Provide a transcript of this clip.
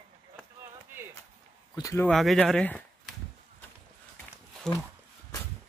कुछ लोग आगे जा रहे हैं। तो।